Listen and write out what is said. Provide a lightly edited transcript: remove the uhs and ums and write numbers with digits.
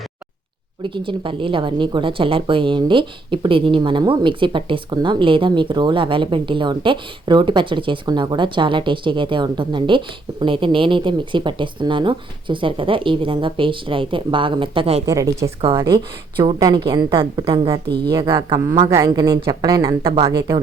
ఉడికించిన పల్లీలు అవన్నీ కూడా చల్లారిపోయాయండి. ఇప్పుడు దీన్ని మనము మిక్సీ పట్టేసుకుందాం. లేదా మీకు రోలు అవైలబిలిటీలో ఉంటే రోటి పచ్చడి చేసుకున్నా కూడా చాలా టేస్టీగా అయితే ఉంటుందండి. ఇప్పుడైతే నేనైతే మిక్సీ పట్టేస్తున్నాను. చూసారు కదా, ఈ విధంగా పేస్ట్ అయితే బాగా మెత్తగా అయితే రెడీ చేసుకోవాలి. చూడటానికి ఎంత అద్భుతంగా తీయగా కమ్మగా ఇంకా నేను చెప్పలేను అంత బాగా అయితే.